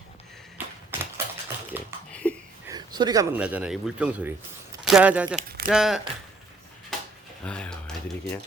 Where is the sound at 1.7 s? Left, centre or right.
Centre.